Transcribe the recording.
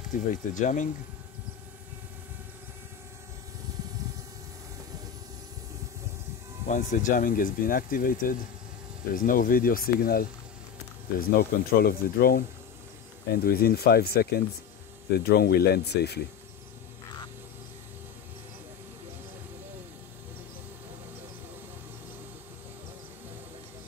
Activate the jamming. Once the jamming has been activated, there is no video signal, there is no control of the drone, and within 5 seconds the drone will land safely.